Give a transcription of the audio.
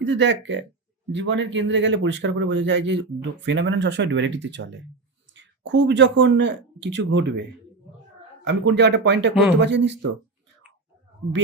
কিন্তু দেখ, জীবনের কেন্দ্রে গেলে পরিষ্কার করে বোঝা যায় যে ফেনোমেনন সবসময় ডুয়ালিটিতে চলে। খুব যখন কিছু ঘটবে, আমি কোন জায়গাটা পয়েন্টটা করতে পারছি জানিস তো?